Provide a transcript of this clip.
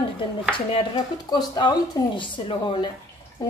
አንድ ድንች ነው ያደረኩት፣ ቆስጣውም ትንሽ ስለሆነ።